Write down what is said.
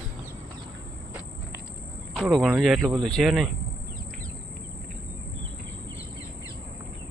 થોડું ઘણું છે, એટલું બધું છે નહીં.